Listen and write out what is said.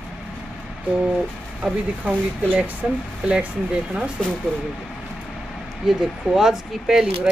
तो अभी दिखाऊंगी कलेक्शन, कलेक्शन देखना शुरू करो। ये देखो, आज की पहली।